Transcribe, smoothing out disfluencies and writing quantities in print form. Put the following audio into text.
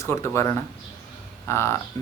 করতে পারে না।